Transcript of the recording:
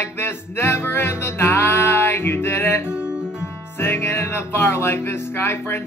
Like this, never in the night, you did it. Singing in the far like this, sky friend.